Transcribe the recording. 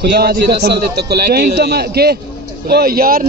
खुदा दी कसम। तैनू तो मैं के ओ यार।